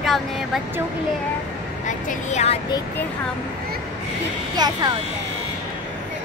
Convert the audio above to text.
बच्चों के लिए है। चलिए आज देखते हैं हम कि कैसा होता है।